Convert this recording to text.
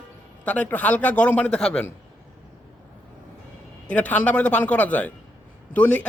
তারা একটু হালকা গরম পানিতে খাবেন। এটা ঠান্ডা পানিতে পান করা যায়। দৈনিক।